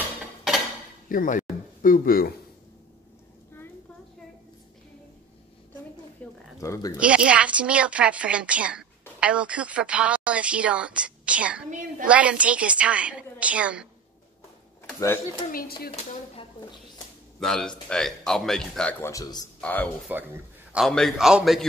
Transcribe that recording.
You're my boo-boo. I'm butthurt. It's okay. Don't make me feel bad. Is that a big You have to meal prep for him, Kim. I will cook for Paul if you don't, Kim. I mean, let him take his time, Kim. Especially for me too, because I want to pack lunches. That is, hey, I'll make you pack lunches. I will fucking, I'll make you.